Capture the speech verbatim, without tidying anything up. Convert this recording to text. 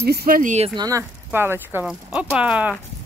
Бесполезно. На, палочка вам. Опа!